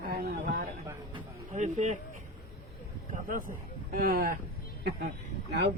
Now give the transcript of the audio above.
Ai, pek. Kata se. Ngau.